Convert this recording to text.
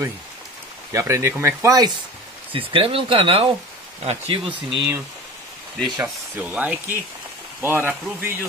Quer aprender como é que faz? Se inscreve no canal, ativa o sininho, deixa seu like. Bora pro vídeo.